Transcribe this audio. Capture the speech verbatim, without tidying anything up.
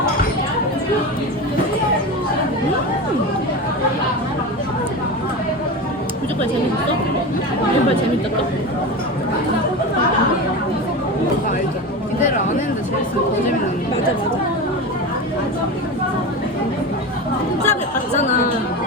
음. 뮤지컬 재밌었어? 뮤지컬 재밌었어? 알죠. 기대를 안 했는데 재밌으면 더 재밌는 거. 맞아 맞아. 짝을 봤잖아.